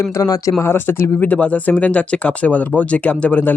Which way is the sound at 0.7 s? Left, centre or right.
Left.